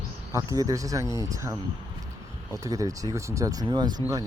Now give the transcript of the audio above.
바뀌게 될 세상이 참 어떻게 될지 이거 진짜 중요한 순간이야.